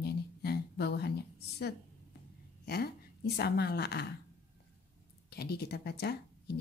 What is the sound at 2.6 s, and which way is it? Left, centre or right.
A woman's voice, left.